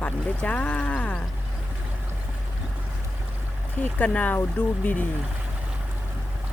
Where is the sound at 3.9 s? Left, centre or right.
Left.